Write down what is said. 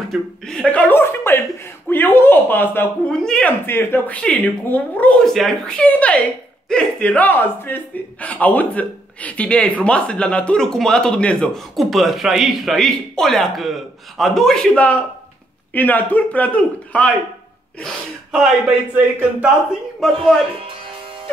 Știu. E ca nu știu, băi, cu Europa asta, cu nemții ăștia, cu cine, cu Rusia, cu cine, băi? Este raz, este. Auzi, femeia e frumoasă de la natură, cum a dat-o Dumnezeu. Cu păr și aici și aici, o leacă. Aduși, dar e natur product. Hai, hai, băieței, cântați, mă doare.